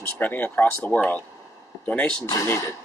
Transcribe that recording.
Spreading across the world, donations are needed.